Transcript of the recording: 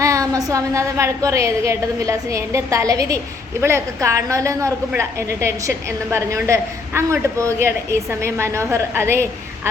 സ്വാമിനാഥൻ വഴക്കുറയത് കേട്ടതും വിലാസിനി, എന്റെ തലവിധി, ഇവളെയൊക്കെ കാണണമല്ലോ എന്ന് ഓർക്കുമ്പോഴാണ് എന്റെ ടെൻഷൻ എന്നും പറഞ്ഞുകൊണ്ട് അങ്ങോട്ട് പോവുകയാണ്. ഈ സമയം മനോഹർ, അതേ.